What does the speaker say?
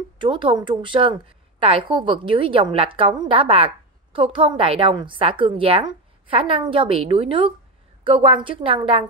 Trú thôn Trung Sơn, tại khu vực dưới dòng Lạch Cống Đá Bạc, thuộc thôn Đại Đồng, xã Cương Gián, khả năng do bị đuối nước. Cơ quan chức năng đang